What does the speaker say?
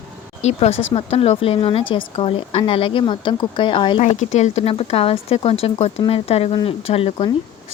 ఈ ప్రాసెస్ మొత్తం లో ఫ్లేమ్లోనే చేసుకోవాలి. అండ్ అలాగే మొత్తం కుక్ అయ్యి ఆయిల్ పైకి తేలుతున్నప్పుడు కావలిస్తే కొంచెం కొత్తిమీర తరుగుని చల్లుకొని.